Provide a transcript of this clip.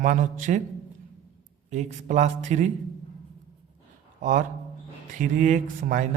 হচ্ছে x plus 3 আর 3x।